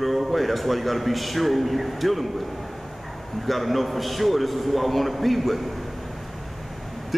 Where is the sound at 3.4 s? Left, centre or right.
Centre.